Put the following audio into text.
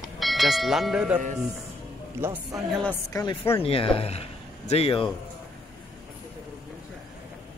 Just landed at Los Angeles, California. Gio.